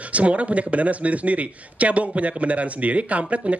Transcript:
Semua orang punya kebenaran sendiri-sendiri. Cebong punya kebenaran sendiri, kampret punya.